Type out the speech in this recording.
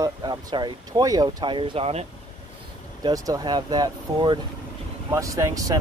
Toyo tires on it. Does still have that Ford Mustang center.